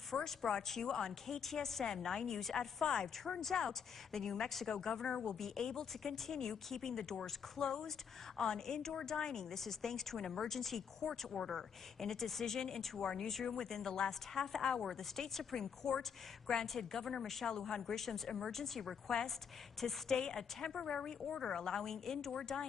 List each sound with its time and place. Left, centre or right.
0.1 s a woman's voice: centre
20.2 s a woman's voice: centre